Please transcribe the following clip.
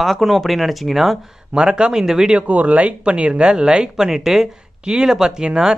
பார்க்கணும் அப்படின்னு நினச்சிங்கன்னா மறக்காமல் இந்த வீடியோக்கு ஒரு லைக் பண்ணிடுங்க. லைக் பண்ணிவிட்டு கீழே பார்த்தீங்கன்னா